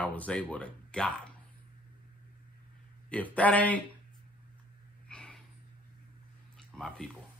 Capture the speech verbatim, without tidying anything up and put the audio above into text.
I was able to got. If that ain't my people.